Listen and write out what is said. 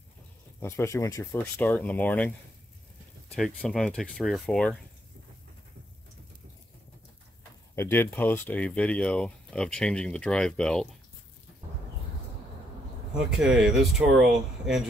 Especially once you first start in the morning. Sometimes it takes 3 or 4. I did post a video of changing the drive belt. Okay, this Toro engine.